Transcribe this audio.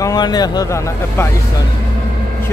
刚刚列车长的112年。